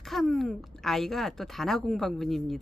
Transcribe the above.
착한 아이가 또 다나공방분입니다.